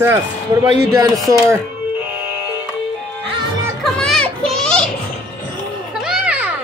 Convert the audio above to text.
What about you, dinosaur? Come on, King! Come on!